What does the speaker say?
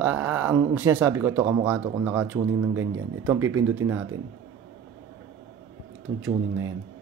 Ang sinasabi ko ito, kamukha to kung naka-tuning ng ganyan. Ito ang pipindutin natin. Itong tuning na yan.